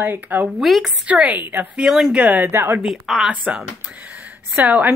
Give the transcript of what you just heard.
Like a week straight of feeling good. That would be awesome. So I'm